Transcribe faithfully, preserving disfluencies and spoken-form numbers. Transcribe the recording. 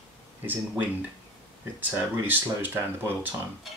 is in wind. It uh, really slows down the boil time.